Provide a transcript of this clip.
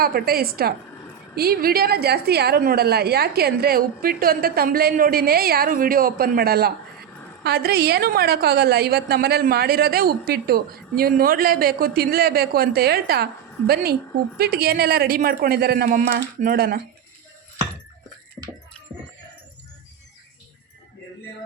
ಸಿಕ್ಕಾಪಟ್ಟೆ ಇಷ್ಟ. ಈ ವಿಡಿಯೋನ ಜಾಸ್ತಿ ಯಾರೂ ನೋಡಲ್ಲ, ಯಾಕೆ ಅಂದರೆ ಉಪ್ಪಿಟ್ಟು ಅಂತ ತಂಬ್ಲೈನ್ ನೋಡಿನೇ ಯಾರೂ ವಿಡಿಯೋ ಓಪನ್ ಮಾಡಲ್ಲ. ಆದರೆ ಏನೂ ಮಾಡೋಕ್ಕಾಗಲ್ಲ, ಇವತ್ತು ನಮ್ಮನೇಲಿ ಮಾಡಿರೋದೇ ಉಪ್ಪಿಟ್ಟು, ನೀವು ನೋಡಲೇಬೇಕು, ತಿನ್ನಲೇಬೇಕು ಅಂತ ಹೇಳ್ತಾ ಬನ್ನಿ ಉಪ್ಪಿಟ್ಟಿಗೆ ಏನೆಲ್ಲ ರೆಡಿ ಮಾಡ್ಕೊಂಡಿದ್ದಾರೆ ನಮ್ಮಮ್ಮ ನೋಡೋಣ.